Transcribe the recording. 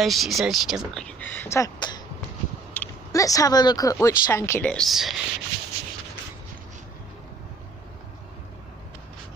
She says she doesn't like it. So let's have a look at which tank it is.